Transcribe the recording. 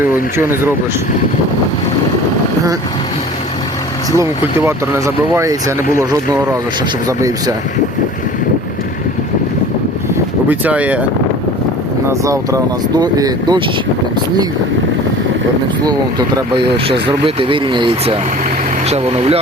Нічого не зробиш. В цілому культиватор не забивається, не було жодного разу ще, щоб забився. Обіцяє на завтра у нас дощ, там сніг. Одним словом, то треба його ще зробити, вирівняється. Ще воно.